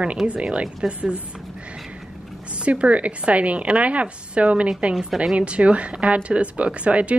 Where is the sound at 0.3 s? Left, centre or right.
Right.